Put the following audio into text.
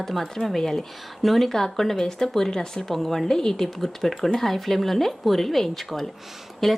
మాత్రమే వేయాలి. నూనె కాకుండా వేస్తే పూరీలు అస్సలు పొంగవండి. ఈ టిప్ గుర్తుపెట్టుకోండి. హై ఫ్లేమ్లోనే పూరీలు వేయించుకోవాలి. ఇలా.